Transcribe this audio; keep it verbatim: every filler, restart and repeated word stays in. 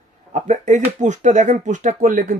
আপনার এই যে পুশটা দেখেন, পুশটা করলে কিন্তু।